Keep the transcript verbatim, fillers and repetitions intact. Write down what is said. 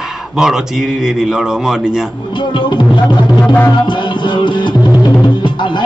Bọ́ọ̀rọ̀ ti ríre ni lọ́rọ̀ ọmọ nìyẹn. Ojúlógún lágbàjọba.